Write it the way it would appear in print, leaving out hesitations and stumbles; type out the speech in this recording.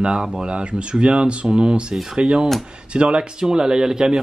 Arbre là, je me souviens de son nom, c'est effrayant. C'est dans l'action là, il y a la caméra.